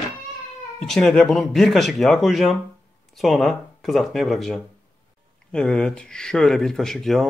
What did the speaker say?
İçine de bunun bir kaşık yağ koyacağım. Sonra kızartmaya bırakacağım. Evet, şöyle bir kaşık yağ.